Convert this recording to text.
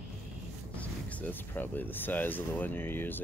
See, 'cause that's probably the size of the one you're using.